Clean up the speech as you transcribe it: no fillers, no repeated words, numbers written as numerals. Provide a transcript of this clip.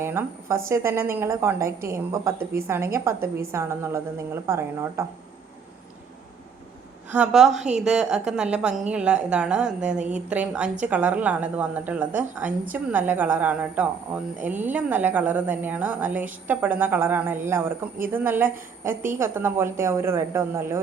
First തന്നെ നിങ്ങൾ contact ചെയ്യുമ്പോൾ 10 പീസാണെങ്കിൽ 10 പീസാണെന്നുള്ളത് നിങ്ങൾ പറയണം കേട്ടോ. അപ്പോൾ ഇത് ഒക്കെ നല്ല ഭംഗിയുള്ള ഇതാണ്. ഇത്രയും 5 കളറിലാണ് ഇത് വന്നിട്ടുള്ളത്. 5ഉം നല്ല കളറാണ് കേട്ടോ. എല്ലാം നല്ല കളറ് തന്നെയാണ്. നല്ല ഇഷ്ടപ്പെടുന്ന കളറാണ് എല്ലാവർക്കും. ഇത് നല്ല തീ കത്തുന്ന പോലത്തെ ആ ഒരു റെഡ് ഒന്നുമല്ല.